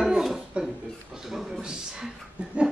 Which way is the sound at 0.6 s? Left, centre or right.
Right.